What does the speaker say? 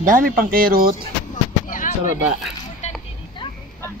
Dami pang kerot sa baba.